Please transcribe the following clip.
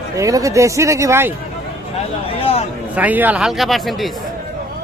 এগুলো কি দেশি নাকি ভাই? শাহিওয়াল, হালকা পার্সেন্টেজ।